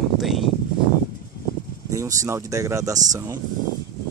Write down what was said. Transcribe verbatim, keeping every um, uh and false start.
Não tem nenhum sinal de degradação.